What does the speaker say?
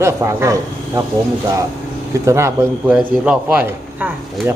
ด้อฝากไว้ครับผมก็พิจารณาเบิ่งเพื่อสิรอคอย ค่ะ แต่อย่า